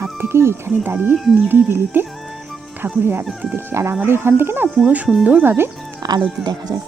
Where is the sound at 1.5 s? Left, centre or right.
Right.